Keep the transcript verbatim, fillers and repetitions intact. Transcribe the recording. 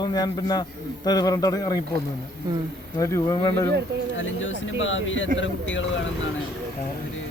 ഞാൻ പിന്നെ തെറി പറഞ്ഞിട്ട് ഇറങ്ങിപ്പോന്നു. പിന്നെ അങ്ങനെ രൂപം വേണ്ട ഒരു അലിൻ ജോസിന് ഭാവിയിൽ എത്ര കുട്ടികൾ വേണമെന്നാണ് ഒരു?